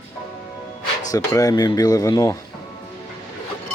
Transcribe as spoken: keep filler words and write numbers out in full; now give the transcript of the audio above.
Це преміум біле вино.